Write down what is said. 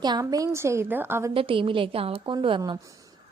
Campaign ചെയ്ത് അവരുടെ ടീമിലേക്ക് ആളെ കൊണ്ടുവരണം.